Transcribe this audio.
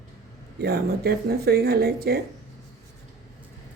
या मोत्यातनं सुई घालायची.